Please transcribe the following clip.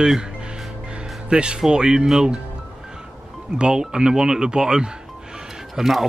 This 40mm bolt and the one at the bottom, and that'll